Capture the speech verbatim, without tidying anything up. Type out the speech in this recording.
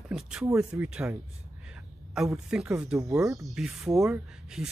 Happened two or three times. I would think of the word before he.